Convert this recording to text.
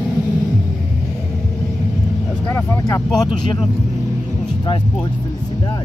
Aí os caras falam que a porra do dinheiro não te traz porra de felicidade.